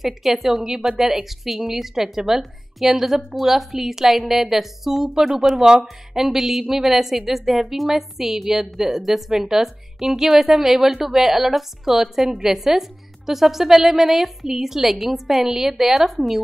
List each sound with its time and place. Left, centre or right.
0.0 s a woman's voice: centre